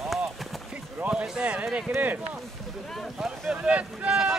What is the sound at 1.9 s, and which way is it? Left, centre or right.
Speech, right.